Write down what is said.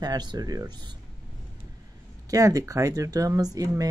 Ters örüyoruz. Geldik kaydırdığımız ilmeğe.